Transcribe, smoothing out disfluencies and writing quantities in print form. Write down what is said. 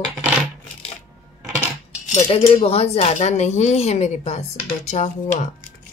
बटरग्रे बहुत ज़्यादा नहीं है मेरे पास बचा हुआ।